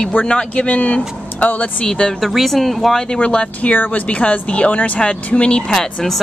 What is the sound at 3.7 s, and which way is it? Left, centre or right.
Speech, left.